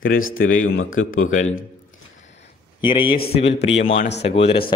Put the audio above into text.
கிறிஸ்துவே உமக்கு புகழ். இறையேசுவில் பிரியமான சகோதர.